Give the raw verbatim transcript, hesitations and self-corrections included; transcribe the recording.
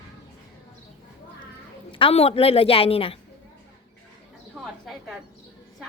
เอาหมดเลยเหรอยายนี่นะ หอดใส่กับ